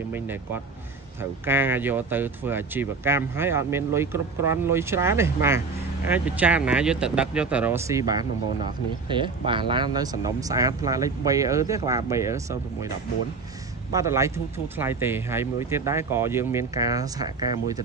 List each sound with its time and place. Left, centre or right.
0.1 s speech: centre
13.9 s speech: centre